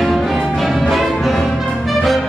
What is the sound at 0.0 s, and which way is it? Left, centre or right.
Music, centre.